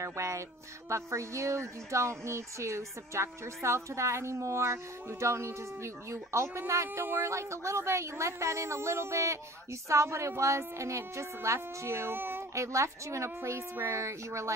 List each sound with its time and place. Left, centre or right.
0.0 s a woman's voice: right
12.5 s a woman's voice: right